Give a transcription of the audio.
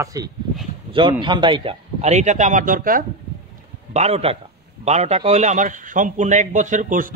আছে জ্বর ঠান্ডা এটা। আর এইটাতে আমার দরকার 12 টাকা। 12 টাকা হলে আমার সম্পূর্ণ এক বছরের কোর্স।